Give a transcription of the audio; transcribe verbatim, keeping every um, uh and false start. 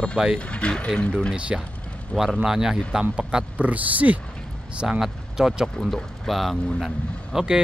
Terbaik di Indonesia. Warnanya hitam pekat bersih, sangat cocok untuk bangunan. Oke.